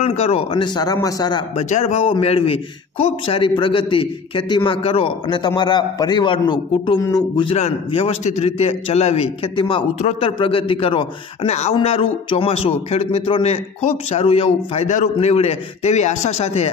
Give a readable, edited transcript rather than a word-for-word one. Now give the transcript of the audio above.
કરો અને સારામાં સારા બજાર ભાવો મેળવી ખૂબ સારી પ્રગતિ ખેતીમાં કરો અને તમારા પરિવારનું, કુટુંબનું ગુજરાન વ્યવસ્થિત રીતે ચલાવી ખેતીમાં ઉત્તરોત્તર પ્રગતિ કરો અને આવનારું ચોમાસું ખેડૂત મિત્રોને ખૂબ સારું એવું ફાયદારૂપ નીવડે તેવી આશા સાથે.